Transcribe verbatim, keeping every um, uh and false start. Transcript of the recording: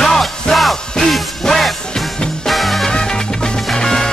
North, South, East, West.